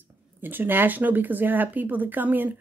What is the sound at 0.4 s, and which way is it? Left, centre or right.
Speech, right.